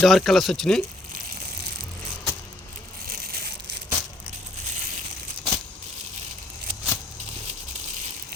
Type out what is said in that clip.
Dark colours వచ్చినాయి.